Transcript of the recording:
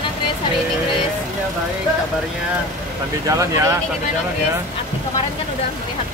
Chris, hari ini Chris? Ya baik kabarnya. Sambil jalan ya, Hari ini gimana sambil jalan Chris? Ya. Kemarin kan udah melihat.